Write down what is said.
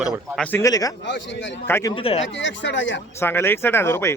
बरोबर. हा सिंगल आहे का? हो, सिंगल. काय किमतीत आहे? त्याचे 61,000. सांगायला 61,000 रुपये.